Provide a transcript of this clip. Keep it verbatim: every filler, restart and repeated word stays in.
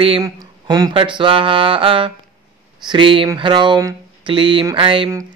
ह्रीं हुं फट् स्वाहा। श्रीं ह्रौं क्लीं ऐं।